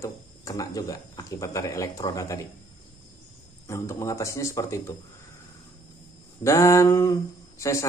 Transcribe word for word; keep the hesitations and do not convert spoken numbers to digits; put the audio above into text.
Itu kena juga akibat dari elektroda tadi. Nah, untuk mengatasinya seperti itu. Dan saya